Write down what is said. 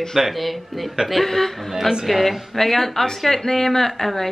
Nee. Nee, nee, nee. Oké, wij gaan afscheid nemen en wij